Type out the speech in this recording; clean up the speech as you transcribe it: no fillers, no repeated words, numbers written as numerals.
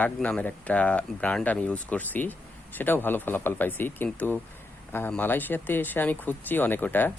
নামের একটা ব্র্যান্ড আমি ইউজ করছি, সেটাও ভালো ফলাফল পাইছি। কিন্তু মালয়েশিয়াতে এসে আমি খুঁজছি অনেক ওটা।